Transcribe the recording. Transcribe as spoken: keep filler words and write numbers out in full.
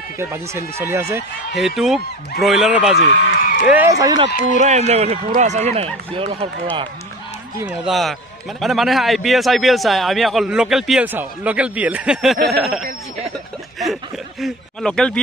Cricket বাজি চলি চলি আছে, সেইটো ব্ৰইলাৰৰ বাজি। এই চাইছে না, পুৰা এনজয় কৰিছে পুৰা, চাইছে নাই চিঞৰ বাখৰ পুৰা, কি মজা। মানে মানুহে আই পি এল চাই পি এল চাই, আমি আকৌ local P L চাওঁ, local P L, local P.